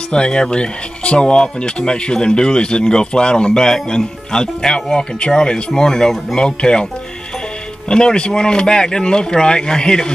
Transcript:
Thing every so often just to make sure them dualies didn't go flat on the back. And I was out walking Charlie this morning over at the motel. I noticed the one on the back didn't look right, and I hit it with